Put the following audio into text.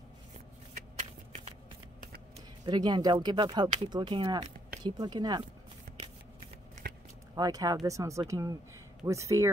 But again, don't give up hope. Keep looking up. Keep looking up. I like how this one's looking with fear.